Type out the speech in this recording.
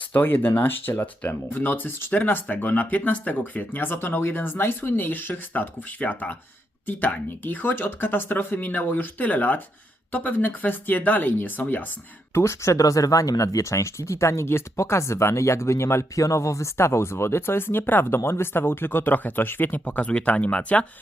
111 lat temu. W nocy z 14 na 15 kwietnia zatonął jeden z najsłynniejszych statków świata, Titanic. I choć od katastrofy minęło już tyle lat, to pewne kwestie dalej nie są jasne. Tuż przed rozerwaniem na dwie części Titanic jest pokazywany, jakby niemal pionowo wystawał z wody, co jest nieprawdą, on wystawał tylko trochę, co świetnie pokazuje ta animacja.